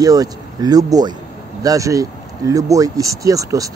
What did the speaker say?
Делать любой, даже любой из тех, кто